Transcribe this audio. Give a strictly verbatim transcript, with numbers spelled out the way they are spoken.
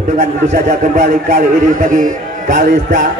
Dengan tentu saja kembali kali ini bagi Kalista.